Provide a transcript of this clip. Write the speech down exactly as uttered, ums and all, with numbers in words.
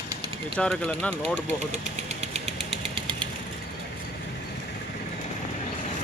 ವಿಚಾರಗಳನ್ನು ನೋಡಬಹುದು.